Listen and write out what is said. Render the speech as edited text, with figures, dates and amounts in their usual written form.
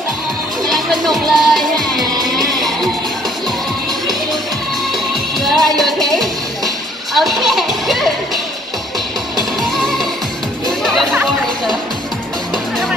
กำลังสนุกเลยแหม Sir, are you okay? Okay, good. Don't worry, sir.